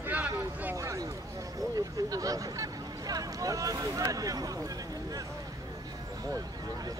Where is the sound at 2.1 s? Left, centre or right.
Right.